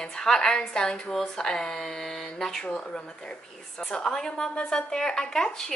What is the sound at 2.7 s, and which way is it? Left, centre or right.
A woman's voice, left.